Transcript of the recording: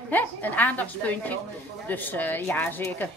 Hè? Een aandachtspuntje. Dus ja, zeker.